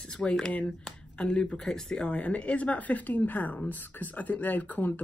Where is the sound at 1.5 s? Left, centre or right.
Centre.